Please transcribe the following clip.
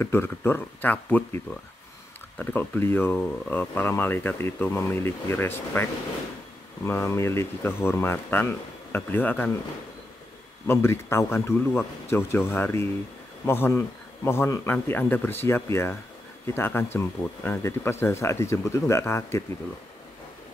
Gedor-gedor cabut gitu. Tapi kalau beliau, para malaikat itu memiliki respect, memiliki kehormatan, beliau akan memberitahukan dulu waktu jauh-jauh hari, mohon mohon nanti Anda bersiap ya, kita akan jemput. Nah, jadi pas saat dijemput itu nggak kaget gitu loh.